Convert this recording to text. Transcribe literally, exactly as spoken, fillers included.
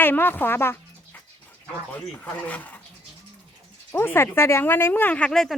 ล้มอขอบ่ มอขออยู่อีกฝั่งหนึง โอ้แสแสดงว่าในเมืองคักเลยตัว